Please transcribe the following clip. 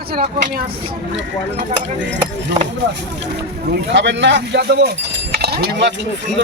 রাখো, আমি আসছি। খাবেন না? রুই মাছ খুব সুন্দর।